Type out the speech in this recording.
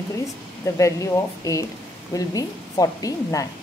Increase the value of 8 will be 49.